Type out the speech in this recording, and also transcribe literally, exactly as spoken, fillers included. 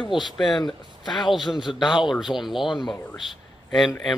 Will spend thousands of dollars on lawnmowers and, and